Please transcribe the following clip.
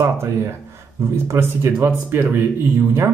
Простите, 21 июня.